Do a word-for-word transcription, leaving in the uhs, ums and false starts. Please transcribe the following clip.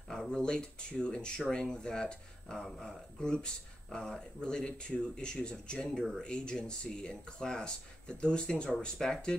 Uh, relate to ensuring that um, uh, groups uh, related to issues of gender, agency, and class, that those things are respected.